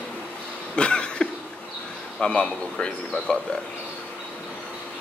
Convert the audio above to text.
My mom will go crazy if I caught that.